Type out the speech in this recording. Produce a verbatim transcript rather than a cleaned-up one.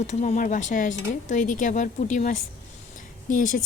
প্রথম আমার বাসায় আসবে। তো এদিকে আবার পুঁটি মাছ নিয়ে এসেছে।